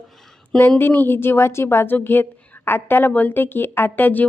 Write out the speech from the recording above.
नंदिनी ही जीवाची बाजू घेत आत्याला बोलते की आत्या, जीवा.